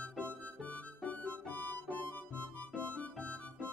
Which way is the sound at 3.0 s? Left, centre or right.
Left.